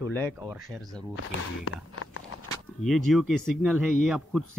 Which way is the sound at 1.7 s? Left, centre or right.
Left.